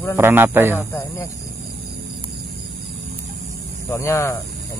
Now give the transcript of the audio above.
Pranata ya. Pranata ini ekstrim. Soalnya.